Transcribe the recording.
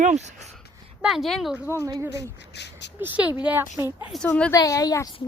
Biliyor musunuz? Bence en doğrusu onunla yürüyün. Bir şey bile yapmayın. En sonunda dayağı yersiniz.